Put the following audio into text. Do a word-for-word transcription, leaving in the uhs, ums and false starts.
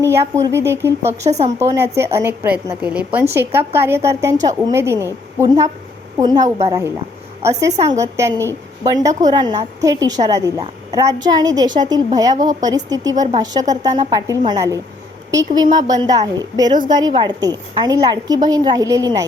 यापूर्वी देखील पक्ष संपवण्याचे अनेक प्रयत्न केले, पण शेकाप कार्यकर्त्यांच्या उमेदीने पुन्हा पुन्हा उभा राहिला, असे सांगत त्यांनी बंडखोरांना थेट इशारा दिला. राज्य आणि देशातील भयावह परिस्थितीवर भाष्य करताना पाटील म्हणाले, पीक विमा बंद आहे, बेरोजगारी वाढते आणि लाडकी बहीण राहिलेली नाही.